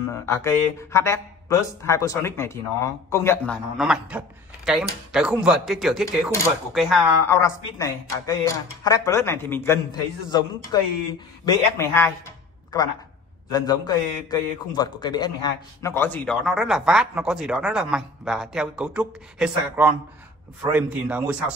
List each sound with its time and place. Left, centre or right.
0.1 s a man's voice: centre
13.5 s a man's voice: centre